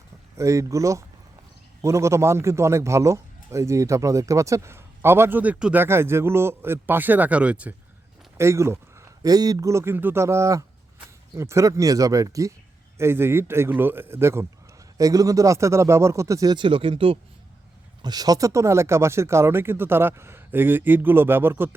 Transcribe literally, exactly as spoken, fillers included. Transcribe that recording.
এই ইটগুলো গুণগত মান কিন্তু অনেক ভালো। এই যে ইট আপনারা দেখতে পাচ্ছেন। আবার যদি একটু দেখায় যেগুলো এর পাশে রাখা রয়েছে, এইগুলো, এই ইটগুলো কিন্তু তারা ফেরত নিয়ে যাবে আর কি। এই যে ইট, এইগুলো দেখুন, এগুলো কিন্তু রাস্তায় তারা ব্যবহার করতে চেয়েছিল, কিন্তু সচেতন এলাকাবাসীর কারণে কিন্তু তারা এই ইটগুলো ব্যবহার করতে।